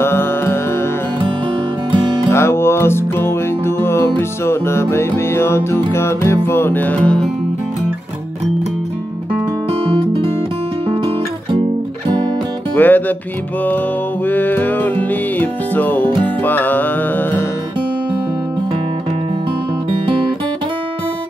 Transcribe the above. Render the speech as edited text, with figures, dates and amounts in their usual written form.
I was going to Arizona, maybe on to California, where the people will live so fine.